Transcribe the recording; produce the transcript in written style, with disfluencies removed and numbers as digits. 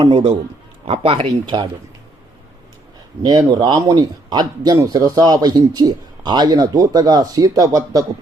రావణుడు అపహరించాడు. నేను రాముని ఆజ్ఞను శిరసావహించి ఆయన దూతగా సీత వద్దకు.